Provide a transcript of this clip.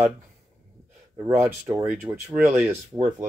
The rod storage, which really is worthless.